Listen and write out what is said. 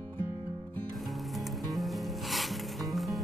(no speech)